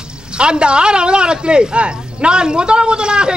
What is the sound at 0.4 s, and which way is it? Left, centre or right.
A woman's voice, right.